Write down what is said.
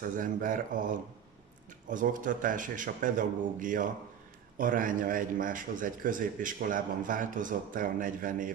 Az ember, az oktatás és a pedagógia aránya egymáshoz egy középiskolában változott-e a 40 év